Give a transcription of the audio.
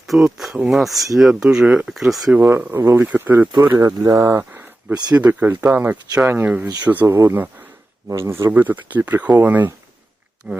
Тут у нас є дуже красива велика територія для бесідок, альтанок, чанів, що завгодно. Можна зробити такий прихований.